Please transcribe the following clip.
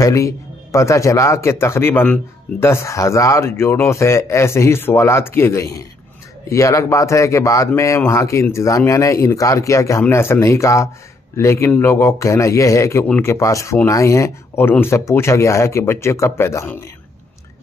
फैली। पता चला कि तकरीबन 10,000 जोड़ों से ऐसे ही सवालात किए गए हैं। ये अलग बात है कि बाद में वहाँ की इंतज़ामिया ने इनकार किया कि हमने ऐसा नहीं कहा, लेकिन लोगों का कहना यह है कि उनके पास फ़ोन आए हैं और उनसे पूछा गया है कि बच्चे कब पैदा होंगे।